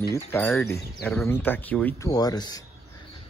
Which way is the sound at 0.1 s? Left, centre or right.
Centre.